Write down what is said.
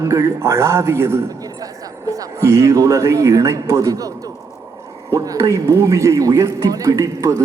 அளாவியது. ஈருலகை இணைப்பது, ஒற்றை பூமியை உயர்த்தி பிடிப்பது.